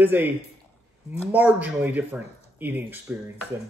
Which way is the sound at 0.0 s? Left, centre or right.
Centre.